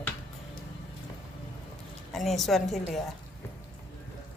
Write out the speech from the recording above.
อันนี้ส่วนที่เหลือ